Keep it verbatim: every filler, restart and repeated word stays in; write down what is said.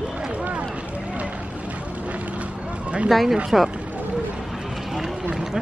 Dino Shop.